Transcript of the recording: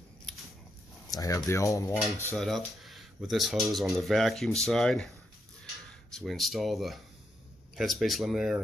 I have the all-in-one set up with this hose on the vacuum side. So we install the headspace eliminator.